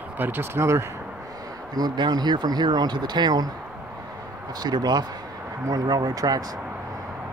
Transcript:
But it's just another, you look down here from here onto the town of Cedar Bluff, and more of the railroad tracks.